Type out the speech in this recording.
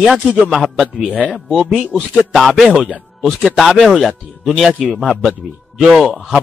दुनिया की जो मोहब्बत भी है वो भी उसके ताबे हो जाती, उसके ताबे हो जाती है। दुनिया की मोहब्बत भी जो।